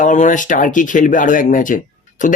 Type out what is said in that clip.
আমার মনে হয় স্টার্কই খেলবে আরও এক ম্যাচে। তো।